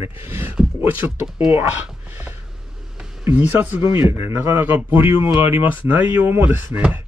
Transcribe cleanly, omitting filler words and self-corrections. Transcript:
これちょっと、うわ。2冊組でね、なかなかボリュームがあります。内容もですね、